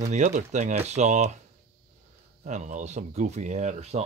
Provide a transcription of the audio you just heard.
And the other thing I saw, I don't know, some goofy ad or something.